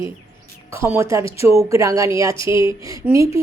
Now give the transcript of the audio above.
ক্ষমতার চোখ রাঙানি আছে। নিপীড়।